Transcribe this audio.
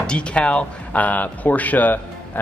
decal, Porsche